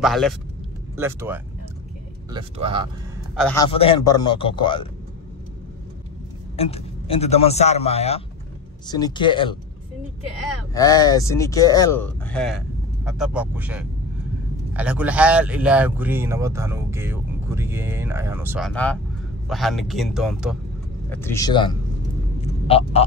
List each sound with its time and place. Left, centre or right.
0.0 s speech: centre
3.3 s speech: centre
6.5 s a man's voice: centre
10.7 s speech: centre